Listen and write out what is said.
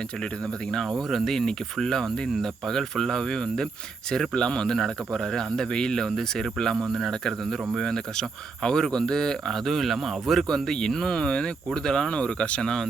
சொல்லிட்டு வந்து பார்த்திங்கன்னா, அவர் வந்து இன்றைக்கி ஃபுல்லாக வந்து இந்த பகல் ஃபுல்லாகவே வந்து செருப்பு இல்லாமல் வந்து நடக்க போகிறாரு. அந்த வெயிலில் வந்து செருப்பு இல்லாமல் வந்து நடக்கிறது வந்து ரொம்பவே வந்து கஷ்டம் அவருக்கு வந்து. அதுவும் இல்லாமல் அவருக்கு வந்து இன்னும் வந்து கூடுதலான ஒரு கஷ்டம் தான்.